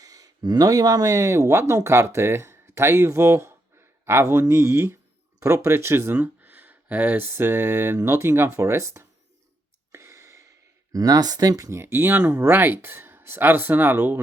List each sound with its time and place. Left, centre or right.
0.0 s speech: right
7.2 s speech: right
9.9 s a sound: right
10.9 s speech: right
11.7 s speech: right